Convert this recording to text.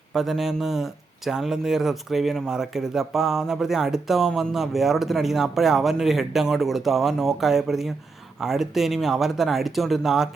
അപ്പം തന്നെ ഒന്ന് ചാനലൊന്ന് കയറി സബ്സ്ക്രൈബ് ചെയ്യാനും മറക്കരുത്. അപ്പോൾ വന്നപ്പോഴത്തേക്കും അടുത്തവൻ വന്ന് വേറൊരുത്തനെ അടിക്കുന്നത്. അപ്പോഴേ അവനൊരു ഹെഡ് അങ്ങോട്ട് കൊടുത്തു. അവൻ നോക്കായപ്പോഴത്തേക്കും അടുത്ത എനിമി അവനെ തന്നെ അടിച്ചുകൊണ്ടിരുന്ന ആ.